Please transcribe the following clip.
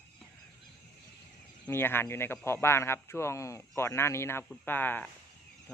มีอาหารอยู่ในกระเพาะบ้างนะครับ ช่วงก่อนหน้านี้นะครับ คุณป้า